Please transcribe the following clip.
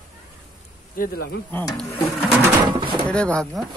দিয়ে দিলাম। এটাই ভাত না?